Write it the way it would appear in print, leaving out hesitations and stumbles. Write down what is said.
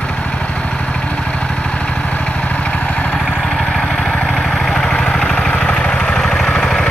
(no speech)